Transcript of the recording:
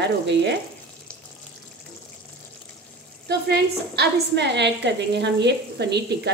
हो गई है। तो फ्रेंड्स अब इसमें ऐड कर देंगे हम ये पनीर टिक्का।